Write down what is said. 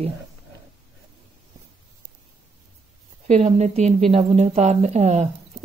फिर हमने 3 बिना बुने उतारने।